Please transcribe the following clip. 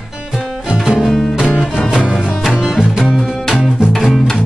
(no speech)